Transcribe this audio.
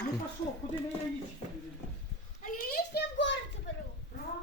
Ну пішов, куди на яєчки? А яички я в город заберу.